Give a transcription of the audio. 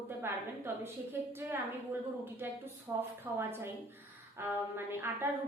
করতে পারবেন। তবে সেক্ষেত্রে আমি বলবো রুটিটা একটু সফট হওয়া চাই, মানে আটার।